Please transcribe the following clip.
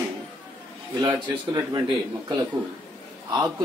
ఇలా చేసుకున్నటువంటి మొక్కలకు ఆకు.